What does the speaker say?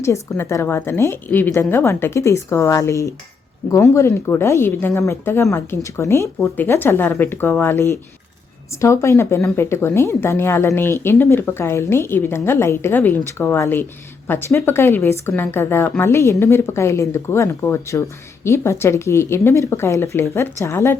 చేసుకున్న తర్వాతనే ఈ విధంగా వంటకి తీసుకోవాలి. గోంగూరని కూడా ఈ విధంగా మెత్తగా మగ్గించుకొని పూర్తిగా చల్లారబెట్టుకోవాలి. స్టవ్ పైన పెనం పెట్టుకొని ధనియాలని, ఎండుమిరపకాయల్ని ఈ విధంగా లైట్గా వేయించుకోవాలి. పచ్చిమిరపకాయలు వేసుకున్నాం కదా, మళ్ళీ ఎండుమిరపకాయలు ఎందుకు అనుకోవచ్చు. ఈ పచ్చడికి ఎండుమిరపకాయల ఫ్లేవర్ చాలా